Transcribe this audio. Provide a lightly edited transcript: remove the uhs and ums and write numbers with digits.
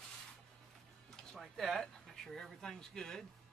Just like that. Make sure everything's good.